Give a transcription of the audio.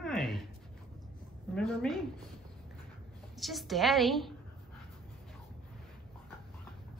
Hi. Remember me? It's just Daddy.